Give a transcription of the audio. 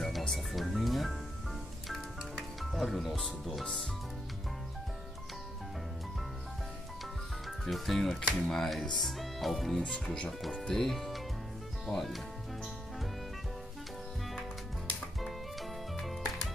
A nossa forminha. Olha o nosso doce. Eu tenho aqui mais alguns que eu já cortei. Olha.